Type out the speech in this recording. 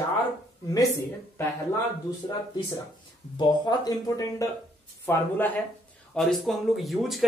चार में से पहला, दूसरा, तीसरा बहुत इंपॉर्टेंट फार्मूला है और इसको हम लोग यूज।